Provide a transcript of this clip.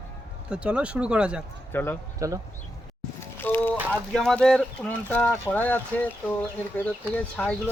তো চলো শুরু করা যাক। চলো চলো। তো আজকে আমাদের উনুনটা করাই আছে, তো এর ভেতর থেকে ছাইগুলো।